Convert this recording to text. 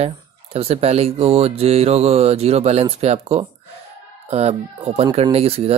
सबसे पहले तो वो जीरो बैलेंस पे आपको ओपन करने की सुविधा।